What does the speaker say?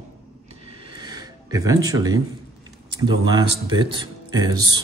Eventually, the last bit is